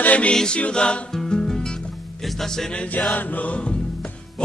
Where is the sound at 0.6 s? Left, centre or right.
Left.